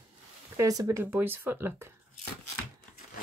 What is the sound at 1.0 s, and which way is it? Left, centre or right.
Speech, right.